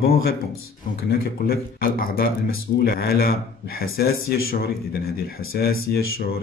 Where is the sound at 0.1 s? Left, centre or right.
Left.